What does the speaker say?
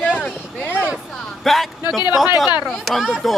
No quiere bajar el carro.